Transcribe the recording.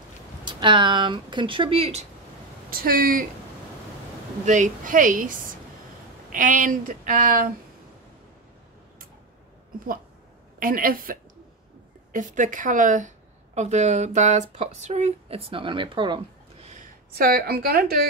contribute to the piece, and if the color of the vase pops through, it's not going to be a problem. So I'm going to do